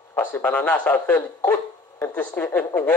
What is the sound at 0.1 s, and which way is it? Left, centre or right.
Speech, left.